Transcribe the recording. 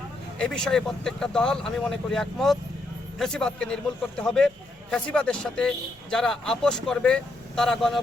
এ বিষয়ে প্রত্যেকটা দল আমি মনে করি একমত। ফ্যাসিবাদকে নির্মূল করতে হবে। ফ্যাসিবাদের সাথে যারা আপোষ করবে তারা গণ।